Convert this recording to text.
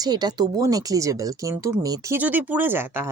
এটা তবুও নেগলিজেবল, কিন্তু মেথি যদি পুড়ে যায় তাহলে।